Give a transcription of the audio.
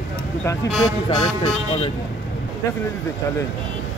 You can see vehicles arrested already. Definitely the challenge.